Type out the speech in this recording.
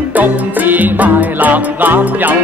冬至賣臘鴨有。